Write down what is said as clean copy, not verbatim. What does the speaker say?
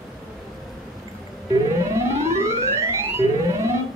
(no speech)